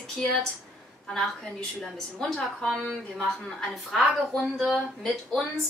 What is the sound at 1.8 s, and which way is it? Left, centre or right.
A woman's voice, centre.